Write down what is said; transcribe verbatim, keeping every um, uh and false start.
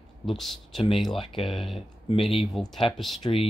Looks to me like a medieval tapestry.